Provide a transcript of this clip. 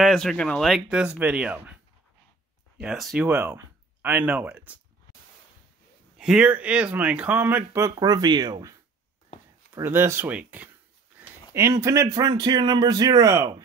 Guys are gonna like this video. Yes, you will. I know it. Here is my comic book review for this week. Infinite Frontier number 0.